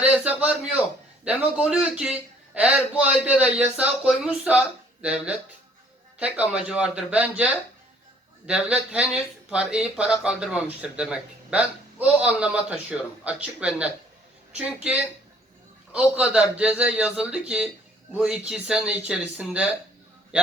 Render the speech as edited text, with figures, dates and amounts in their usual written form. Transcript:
Yasak var mı? Yok. Demek oluyor ki eğer bu ayda da yasağı koymuşsa devlet, tek amacı vardır bence. Devlet henüz iyi para kaldırmamıştır demek. Ben o anlama taşıyorum. Açık ve net. Çünkü o kadar ceza yazıldı ki bu 2 sene içerisinde.